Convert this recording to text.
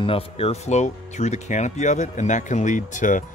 Enough airflow through the canopy of it, and that can lead to